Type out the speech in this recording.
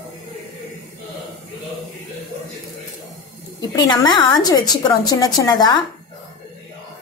இப்படி நம்ம ஆஞ்சு வச்சுக்கிறோம் சின்ன சின்னதா.